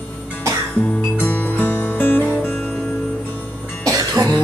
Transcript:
(no speech)